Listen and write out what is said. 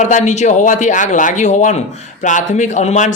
કરતા નીચે હોવાથી આગ લાગી હોવાનું પ્રાથમિક અનુમાન.